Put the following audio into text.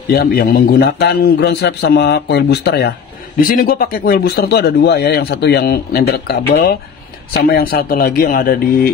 Ya, yang menggunakan ground strap sama coil booster ya. Di sini gue pakai coil booster tuh ada dua ya, yang satu yang nempel kabel sama yang satu lagi yang ada di